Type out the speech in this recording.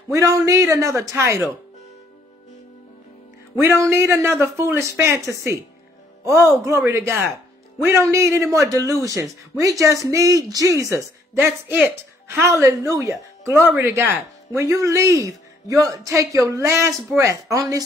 We don't need another title. We don't need another foolish fantasy. Oh, glory to God. We don't need any more delusions. We just need Jesus. That's it. Hallelujah. Glory to God. When you leave, take your last breath on this